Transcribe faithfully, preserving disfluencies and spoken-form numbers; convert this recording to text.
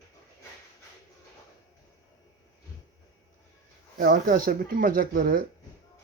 E arkadaşlar bütün bacakları.